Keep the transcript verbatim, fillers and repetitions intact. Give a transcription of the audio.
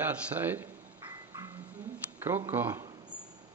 Outside? Coco.